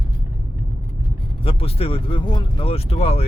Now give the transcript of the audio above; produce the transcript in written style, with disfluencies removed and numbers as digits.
Запустили двигун, налаштували.